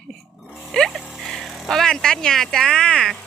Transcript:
พ่อบ้านตัดหญ้าจ้า